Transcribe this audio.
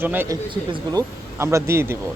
জন্য এই থ্রি পিসগুলো আমরা দিয়ে দিব।